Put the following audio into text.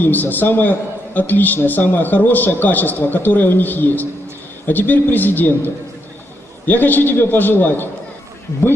Самое отличное, самое хорошее качество, которое у них есть. А теперь президенту. Я хочу тебе пожелать быть.